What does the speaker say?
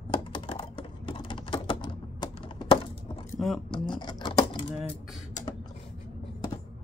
Oh, yeah, back.